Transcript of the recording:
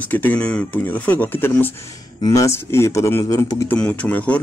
Que tienen el puño de fuego. Aquí tenemos más y podemos ver un poquito mucho mejor.